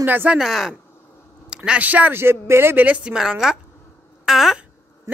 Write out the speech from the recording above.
Naza na charge ebele ebele nsima na nga, hein?